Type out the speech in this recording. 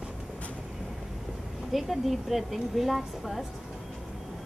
Take a deep breath in, relax first.